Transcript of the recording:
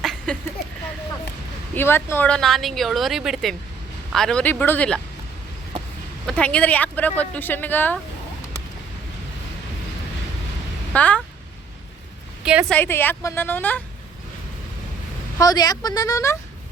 ಇವತ್ತು ನೋಡು, ನಾನು ಹಿಂಗೆ 7:30 ಬಿಡ್ತೇನೆ, 6:30 ಬಿಡೋದಿಲ್ಲ. ಮತ್ತೆ ಹಂಗಿದ್ರೆ ಯಾಕೆ ಬರೋಕೆ ಟ್ಯೂಷನ್ಗೆ? ಹಾಂ, ಕೆಲಸ ಐತೆ, ಯಾಕೆ ಬಂದಾನವನ? ಹೌದು, ಯಾಕೆ ಬಂದಾನವನ?